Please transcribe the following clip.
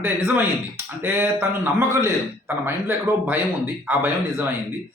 అంటే నిజమైంది. అంటే తను నమ్మకం లేదు, తన మైండ్లో ఎక్కడో భయం ఉంది, ఆ భయం నిజమైంది.